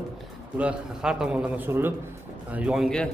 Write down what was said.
Ular har tomonlama surilib, yonga.